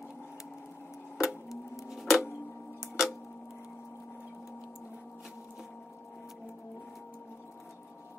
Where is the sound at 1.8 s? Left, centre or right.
Centre.